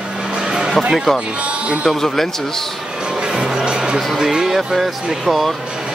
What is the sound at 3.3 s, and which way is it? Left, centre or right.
Music, centre.